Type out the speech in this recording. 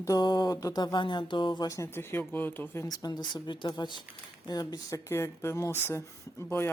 Do dodawania do właśnie tych jogurtów, więc będę sobie dawać, robić takie jakby musy, bo ja.